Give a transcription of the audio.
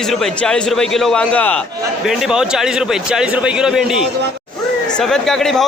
रुपये, 40 रुपये किलो वांगा. भेंडी भाव 40 रुपये, 40 रुपये किलो भेंडी. सफेद काकडी भाव.